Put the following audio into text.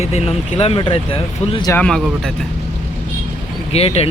ಇದು ಇನ್ನೊಂದು ಕಿಲೋಮೀಟ್ರ್ ಐತೆ, ಫುಲ್ ಜಾಮ್ ಆಗೋಗ್ಬಿಟ್ಟೈತೆ ಗೇಟ್.